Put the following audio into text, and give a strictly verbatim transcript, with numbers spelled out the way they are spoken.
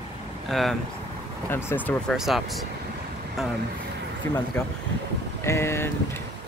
Um, um, since the reverse ops, um, a few months ago, and.